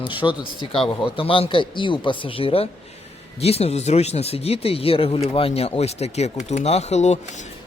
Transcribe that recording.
Що тут з цікавого? Отоманка і у пасажира. Дійсно, тут зручно сидіти, є регулювання ось таке куту нахилу.